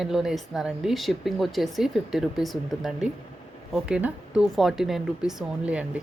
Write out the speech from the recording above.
లోనే ఇస్తున్నానండి. షిప్పింగ్ వచ్చేసి 50 రూపీస్ ఉంటుందండి. ఓకేనా? 249 రూపీస్ ఓన్లీ అండి.